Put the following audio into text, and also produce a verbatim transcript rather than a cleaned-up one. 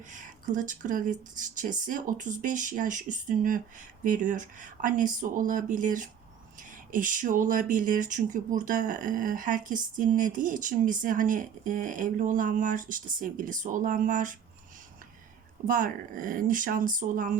Kılıç Kraliçesi otuz beş yaş üstünü veriyor. Annesi olabilir, eşi olabilir. Çünkü burada herkes dinlediği için bizi, hani evli olan var, işte sevgilisi olan var, var, nişanlısı olan